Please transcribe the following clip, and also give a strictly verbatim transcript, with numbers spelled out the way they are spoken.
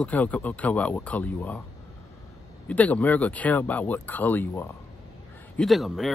Care, care about what color you are? You think America care about what color you are? You think America